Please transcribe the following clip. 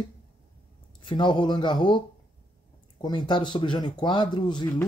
Final Roland Garros, comentário sobre Jânio Quadros e